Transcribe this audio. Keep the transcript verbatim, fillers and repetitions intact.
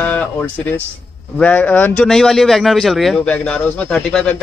Old series. जो नई वाली है वैगनर भी चल रही है। न्यू वैगनार, उसमें थर्टी फाइव।